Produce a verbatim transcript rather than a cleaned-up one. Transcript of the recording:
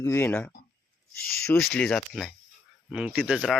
ना शोषली जात नाही, मग तिथंच राड.